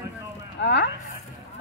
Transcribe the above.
Huh?